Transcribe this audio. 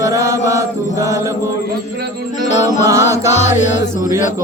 तू घाल पोटी. महाकाय सूर्य.